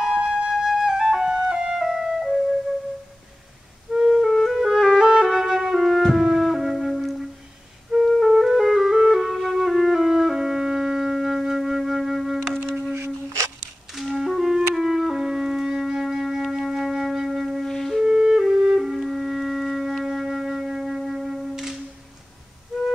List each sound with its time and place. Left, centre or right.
0.1 s flute: right
0.5 s flute: centre
1.3 s music: centre
4.0 s music: centre
9.1 s flute: centre
13.9 s music: centre
17.6 s flute: centre
18.0 s music: centre